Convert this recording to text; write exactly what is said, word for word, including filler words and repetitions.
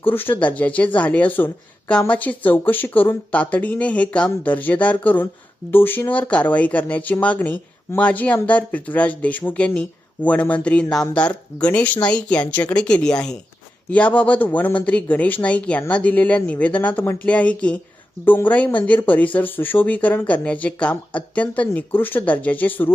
निकृष्ट दर्जाचे झाले असून कामाची चौकशी करून तातडीने हे काम दर्जेदार करून दोषींवर कारवाई करण्याची मागणी माजी आमदार पृथ्वीराज देशमुख यांनी वनमंत्री नामदार गणेश नाईक यांच्याकडे केली आहे. याबाबत वनमंत्री गणेश नाईक यांना दिलेल्या निवेदनात म्हटले आहे की, डोंगराई मंदिर परिसर सुशोभीकरण करण्याचे काम अत्यंत निकृष्ट दर्जाचे सुरू.